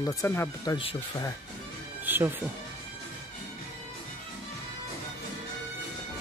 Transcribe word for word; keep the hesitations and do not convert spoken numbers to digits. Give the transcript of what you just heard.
تنهبط نشوفها. شوفوا.